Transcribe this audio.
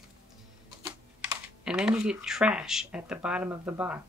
And then you get trash at the bottom of the box.